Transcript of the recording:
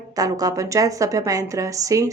તાલુકા પંચાયત સભ્ય મહેન્દ્રસિંહ.